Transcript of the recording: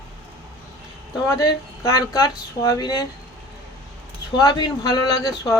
তোমাদের কার কার সোয়াবিন ভালো লাগে?